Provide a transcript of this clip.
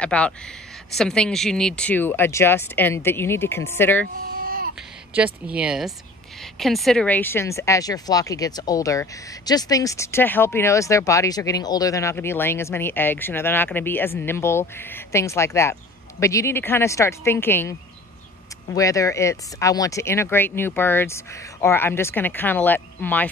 About some things you need to adjust and that you need to consider. Just, yes, considerations as your flock gets older. Just things to help, you know, as their bodies are getting older, they're not going to be laying as many eggs, you know, they're not going to be as nimble, things like that. But you need to kind of start thinking whether it's I want to integrate new birds or I'm just going to kind of let my